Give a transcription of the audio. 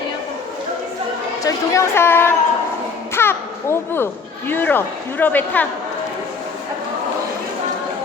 저기 동영상 Top of Europe, 유럽의 top.